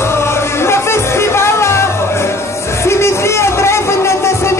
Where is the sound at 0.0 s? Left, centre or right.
Left.